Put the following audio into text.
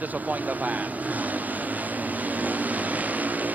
Disappoint the fans.